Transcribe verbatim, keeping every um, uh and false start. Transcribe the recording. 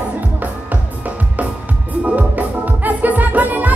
Est-ce que ça peut aller là?